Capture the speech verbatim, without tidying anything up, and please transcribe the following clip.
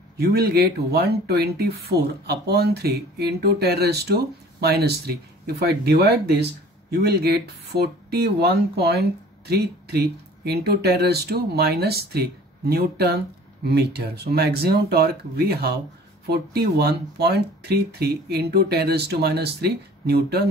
You will get one twenty-four upon three into ten raised to minus three. If I divide this, you will get forty-one point three three into ten raised to minus three Newton meter. So maximum torque we have forty-one point three three into ten raised to minus three Newton.